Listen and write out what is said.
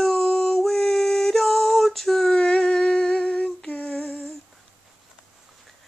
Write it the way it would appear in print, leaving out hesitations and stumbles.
We don't drink it.